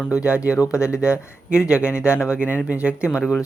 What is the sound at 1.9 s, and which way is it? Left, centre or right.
Speech, left.